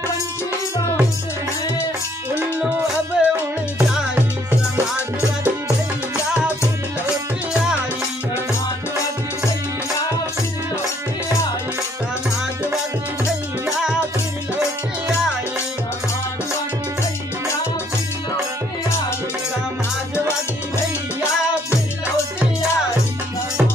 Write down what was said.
पंछी बहुत हैं। उल्लू अब उड़ जाई, समाजवादी भैया फिर लौट आई। समाजवादी भैया फिर लौट आई। समाजवादी भैया फिर लौट आई। समाजवादी भैया फिर लौट आई। समाजवादी भैया फिर लौट आई।